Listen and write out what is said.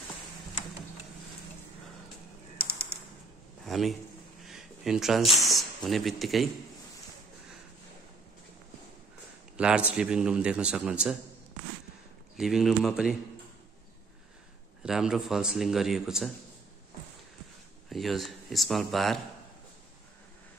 हामी इन्ट्रान्स हुने बित्तिकै large living room देख्न सक्नुहुन्छ। लिभिङ रुममा पनि राम्रो फल सिलिङ गरिएको छ। यो स्मल बार।